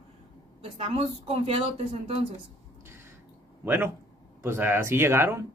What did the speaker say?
Estamos confiadotes entonces. Bueno, pues así llegaron.